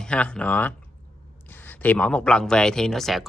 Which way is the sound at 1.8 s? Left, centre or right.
Left.